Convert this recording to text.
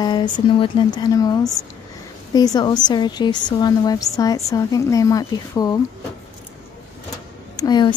And the woodland animals. These are also reduced, saw on the website, so I think they might be full. I